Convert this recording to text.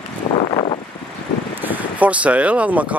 For sale at